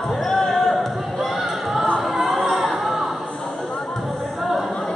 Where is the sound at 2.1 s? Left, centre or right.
Centre.